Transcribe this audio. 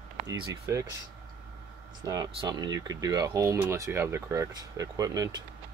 Easy fix. It's not something you could do at home unless you have the correct equipment.